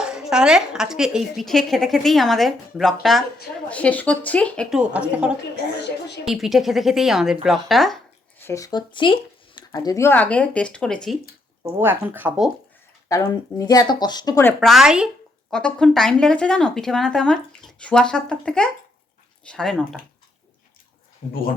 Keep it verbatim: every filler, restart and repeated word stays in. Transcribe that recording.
তাহলে আজকে এই পিঠে খেতে খেতেই আমাদের ব্লগটা শেষ করছি। একটু আস্তে করো। এই পিঠে খেতে খেতেই আমাদের ব্লগটা শেষ করছি। আর যদিও আগে টেস্ট করেছি, তবুও এখন খাবো, কারণ নিজে এত কষ্ট করে প্রায় কতক্ষণ টাইম লেগেছে জানো পিঠে বানাতে আমার? সোয়া সাতটার থেকে সাড়ে নটা। দু ঘন্টা।